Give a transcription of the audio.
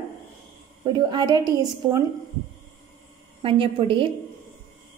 ഒരു അര ടീസ്പൂൺ മഞ്ഞൾപ്പൊടി.